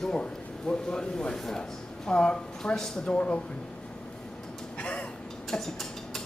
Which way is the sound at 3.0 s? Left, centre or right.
Left.